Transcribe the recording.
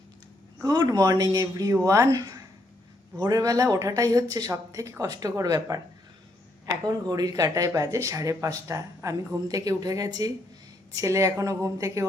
Good morning everyone. ভোরের বেলা ওঠাটাই হচ্ছে সব থেকে কষ্টকর ব্যাপার। এখন ঘড়ির কাঁটায় বাজে 5:30। আমি ঘুম থেকে উঠে গেছি, ছেলে এখনও ঘুম থেকে।